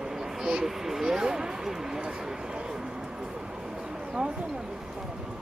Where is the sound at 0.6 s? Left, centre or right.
Centre.